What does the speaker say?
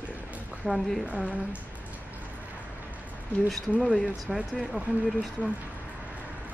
Fahren die jede Stunde oder jede zweite auch in die Richtung.